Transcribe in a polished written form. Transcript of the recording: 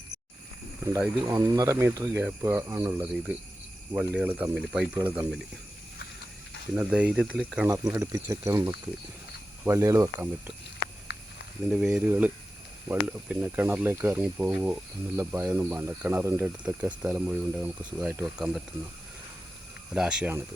കണ്ടോ, ഇത് 1.5 metre gap ആണുള്ളത് ഇത് വള്ളികൾ തമ്മിൽ, പൈപ്പുകൾ തമ്മിൽ. പിന്നെ ധൈര്യത്തിൽ കിണറിനടുപ്പിച്ചൊക്കെ നമുക്ക് വള്ളികൾ വെക്കാൻ പറ്റും. ഇതിന്റെ വേരുകൾ പിന്നെ കിണറിലേക്ക് ഇറങ്ങിപ്പോകുമോ എന്നുള്ള ഭയമൊന്നും വേണ്ട. കിണറിന്റെ അടുത്തൊക്കെ സ്ഥലം ഒഴിവുണ്ടെങ്കിൽ നമുക്ക് സുഖമായിട്ട് വെക്കാൻ പറ്റുന്ന ഒരാശയമാണിത്.